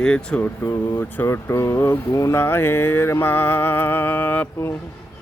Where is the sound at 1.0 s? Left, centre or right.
Left.